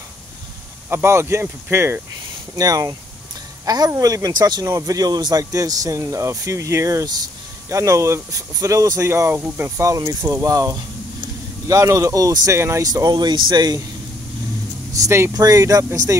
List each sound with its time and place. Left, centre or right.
0.8 s speech: right
2.5 s speech: right
4.6 s speech: right
12.5 s speech: right
12.8 s speech: right
15.0 s speech: right
15.3 s speech: right
15.8 s speech: right